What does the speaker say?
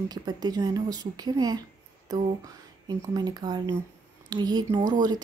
इनके पत्ते जो है ना वो सूखे हुए हैं, तो इनको मैं निकाल रही हूँ। ये इग्नोर हो रहे थे।